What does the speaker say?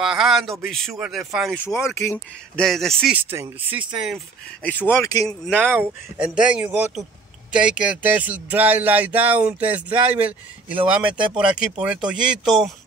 Trabajando, be sure the fan is working, the system is working now, and then you go to take a test drive light down, test driver, y lo va a meter por aquí, por este hoyito.